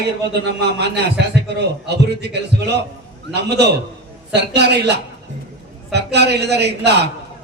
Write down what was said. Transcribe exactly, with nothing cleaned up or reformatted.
ಆಗಿರ್ಬೋದು, ನಮ್ಮ ಮಾನ್ಯ ಶಾಸಕರು ಅಭಿವೃದ್ಧಿ ಕೆಲಸಗಳು. ನಮ್ಮದು ಸರ್ಕಾರ ಇಲ್ಲ, ಸರ್ಕಾರ ಇಲ್ಲದರಿಂದ.